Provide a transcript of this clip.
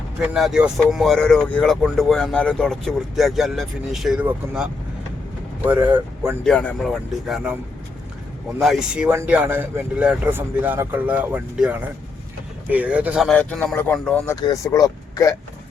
പിന്നെ ദിവസവും ഓരോ രോഗികളെ കൊണ്ടുപോയി എന്നാലും തുടച്ച് വൃത്തിയാക്കി എല്ലാം ഫിനിഷ് ചെയ്ത് വെക്കുന്ന ഒരു വണ്ടിയാണ് നമ്മളെ വണ്ടി. കാരണം ഒന്ന് IC വണ്ടിയാണ്, വെന്റിലേറ്റർ സംവിധാനമൊക്കെ ഉള്ള വണ്ടിയാണ്. ഏത് സമയത്തും നമ്മൾ കൊണ്ടുപോകുന്ന കേസുകളൊക്കെ.